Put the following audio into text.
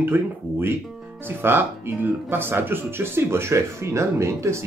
In cui si fa il passaggio successivo, cioè finalmente si